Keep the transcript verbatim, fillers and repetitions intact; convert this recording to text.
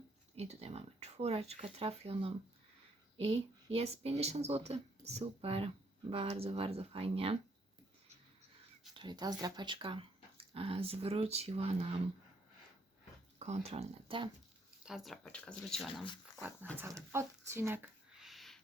I tutaj mamy czwóreczkę trafioną i jest pięćdziesiąt złotych. Super, bardzo, bardzo fajnie. Czyli ta zdrapeczka, e, zwróciła nam kontrolne T. Ta zdrapeczka zwróciła nam wkład na cały odcinek.